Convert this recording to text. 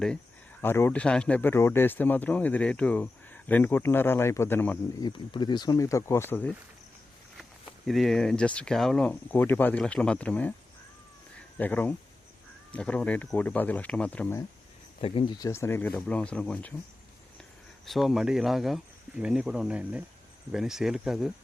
ఆ road sanction అయిపోయి road వేస్తే మాత్రం ఇది రేటు 2.5 కోట్ల అలా అయిపోద్ది అనమాట. ఇప్పుడు తీసుకుని మీకు తక్కువ వస్తుంది. ఇది జస్ట్ కేవలం 1,25 లక్షలు మాత్రమే. ఎకరం రేటు 1,25 లక్షలు మాత్రమే. తగ్గించి ఇచ్చేస్తున్నారు. వీళ్ళకి డబ్బులు అవసరం కొంచెం. సో మళ్ళీ ఇలాగా ఇవన్నీ కూడా ఉన్నాయండి. ఇవన్నీ సేల్ కాదు.